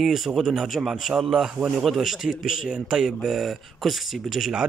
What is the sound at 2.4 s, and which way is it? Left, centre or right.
Speech, centre.